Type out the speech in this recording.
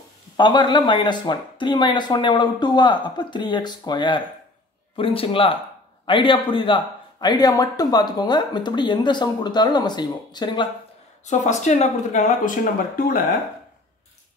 பவரில் -1, 3 - 1 எவ்வளவு? 2வா? அப்போ 3x square. புரிஞ்சுங்களா? ஐடியா புரியுதா? ஐடியா மட்டும் பார்த்துக்கோங்க, மித்தபடி எந்த சம் கொடுத்தாலும் நம்ம செய்வோம். சரிங்களா? ஸோ ஃபஸ்ட்டு என்ன கொடுத்துருக்காங்களா கொஸ்டின் நம்பர் 2ல்.